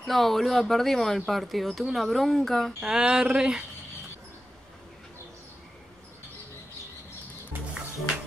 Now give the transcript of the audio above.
No, boludo, perdimos el partido. Tengo una bronca. Arre.